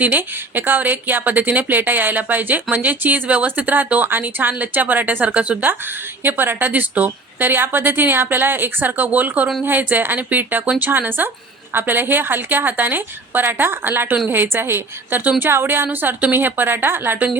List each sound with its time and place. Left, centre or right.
0.0 s a woman's voice: right
6.2 s a woman's voice: right